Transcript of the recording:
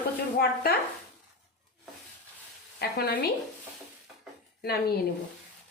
কচুর ভর্তা এখন আমি নামিয়ে নেব।